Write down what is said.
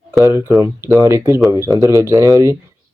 कार्यक्रम 2021-22 अंतर्गत जानेवारी.